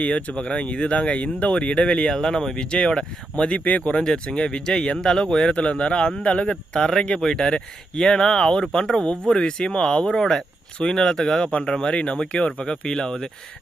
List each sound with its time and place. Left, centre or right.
0.0 s speech: left
2.0 s speech: centre
3.6 s speech: left
3.9 s speech: left